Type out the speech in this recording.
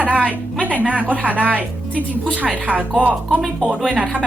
ได้ ไม่แต่งหน้าก็ทาได้ จริง ๆ ผู้ชายทาก็ไม่โป๊ด้วยนะถ้าแบบ